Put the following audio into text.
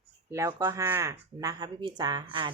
แล้วก็5นะคะพี่ๆจ๋า